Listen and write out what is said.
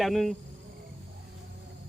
แล้วหนึ่ง